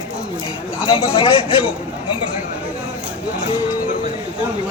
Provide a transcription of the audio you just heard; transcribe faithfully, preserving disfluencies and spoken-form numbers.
Number सांग रे. हे भाऊ, नंबर सांग.